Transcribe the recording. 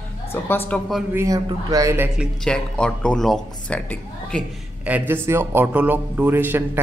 So first of all, we have to try likely check Autolock setting. Okay, adjust your auto lock duration.